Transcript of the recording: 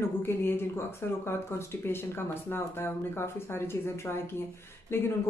लोगों के लिए जिनको अक्सर औकात कॉन्स्टिपेशन का मसला होता है, उन्होंने काफ़ी सारी चीज़ें ट्राई की हैं लेकिन उनको।